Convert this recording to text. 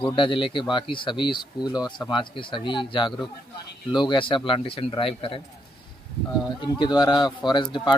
गोड्डा जिले के बाकी सभी स्कूल और समाज के सभी जागरूक लोग ऐसा प्लांटेशन ड्राइव करें। इनके द्वारा फॉरेस्ट डिपार्टमेंट।